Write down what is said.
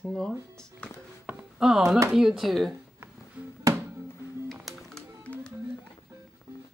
Not. Oh, not you too.